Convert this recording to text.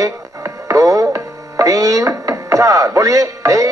1 2 3 4, बोलिए।